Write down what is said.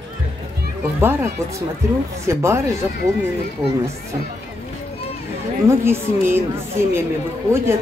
В барах, вот смотрю, все бары заполнены полностью. Многие семьями выходят.